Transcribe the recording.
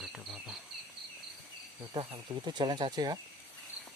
Tidak apa-apa. Ya udah, kalau begitu jalan saja ya.